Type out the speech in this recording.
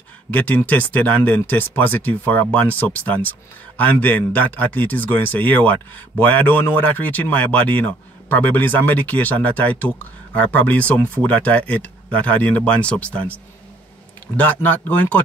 Getting tested and then test positive for a banned substance. And then that athlete is going to say, here what, boy, I don't know that reaching my body, you know. Probably is a medication that I took, or probably some food that I ate that had in the banned substance. That not going to cut.